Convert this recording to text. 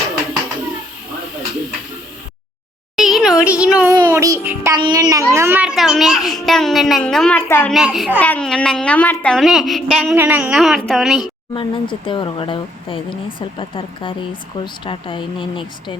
ನೋಡಿ ನೋಡಿ, ಟಂಗ ನಂಗ ಮಾಡ್ತಾವನೆ, ಟಂಗ ನಂಗ ಮಾಡ್ತಾವನೆ, ಟಂಗ ನಂಗ ಮಾಡ್ತಾವನೆ, ಟಂಗ ನಂಗ ಮಾಡ್ತಾವನೆ. ಅಣ್ಣನ ಜೊತೆ ಹೊರಗಡೆ ಹೋಗ್ತಾ ಇದ್ದೀನಿ. ಸ್ವಲ್ಪ ತರಕಾರಿ, ಸ್ಕೂಲ್ ಸ್ಟಾರ್ಟ್ ಇನ್ನೇನು ನೆಕ್ಸ್ಟ್.